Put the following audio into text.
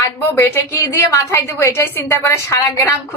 বাটবো, বেটে কি দিয়ে মাথায় দেবো এটাই চিন্তা করে সারা গ্রাম।